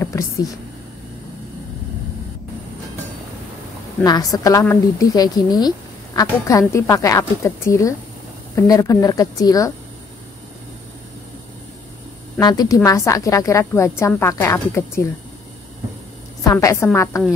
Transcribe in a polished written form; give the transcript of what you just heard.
Bersih. Nah, setelah mendidih kayak gini, aku ganti pakai api kecil, benar-benar kecil. Nanti dimasak kira-kira 2 jam pakai api kecil sampai sematengnya.